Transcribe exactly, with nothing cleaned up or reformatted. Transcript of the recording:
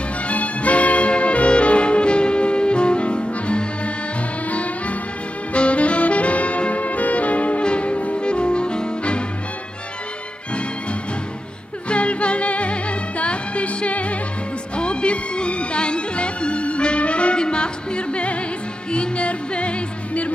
וועלוועלע, טאַטעשע, וואָס האָב איך פֿון דײַן גלעטן? דו מאַכסט מיר בייז און נערוועז, מיר.